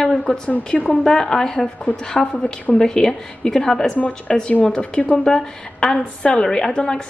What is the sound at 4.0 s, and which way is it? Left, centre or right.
A woman's voice, left.